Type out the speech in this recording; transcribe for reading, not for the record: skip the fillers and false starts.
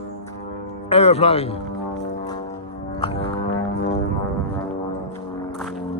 Aeroplane.